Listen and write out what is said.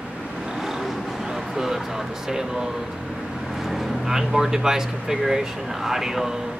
No clue, it's all disabled. Onboard device configuration, audio.